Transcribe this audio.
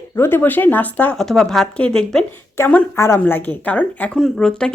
রোদে বসে নাস্তা অথবা ভাত খেয়ে দেখবেন কেমন আরাম লাগে, কারণ এখন রোদটা।